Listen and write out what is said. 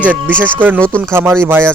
বিশেষ করে নতুন খামারি ভাই।